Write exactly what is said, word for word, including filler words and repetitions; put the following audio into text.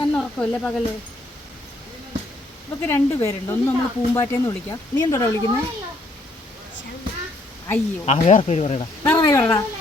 തന്നെ ഉറക്കമല്ലേ പകല്? ഇവക്ക് രണ്ടു പേരുണ്ട്. ഒന്ന് നമ്മൾ പൂമ്പാറ്റേന്ന് വിളിക്കാം. നീ എന്തോടാ വിളിക്കുന്നത്? അയ്യോ. ആ, വേറെ പേര് പറയടാ. വേറെ പേര് പറടാ.